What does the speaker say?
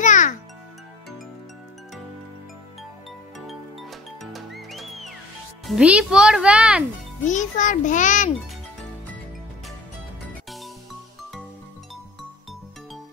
V for van. V for van.